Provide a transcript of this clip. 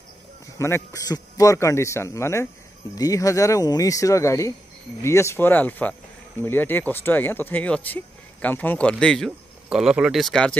ମାନେ super condition. ମାନେ 2019ର ଗାଡ଼ି, BS4 ଆଲଫା ମିଳିବା ଟିକେ କଷ୍ଟ ଆଜ୍ଞା, ତଥାପି ଅଛି, କାମ ଫାମ କରିଦେଇଛୁ। କଲର୍ ଫଲର୍ ଟିକେ ସ୍କ୍ରାଚ୍।